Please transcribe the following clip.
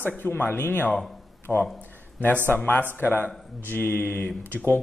Aqui uma linha, ó, nessa máscara de